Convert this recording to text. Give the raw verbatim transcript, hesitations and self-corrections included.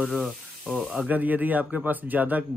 और अगर यदि आपके पास ज़्यादा।